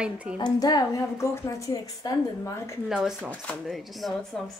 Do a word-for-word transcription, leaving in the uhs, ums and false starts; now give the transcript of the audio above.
nineteen. And there we have a Glock nineteen extended mag. No, it's not extended. It just No, it's not.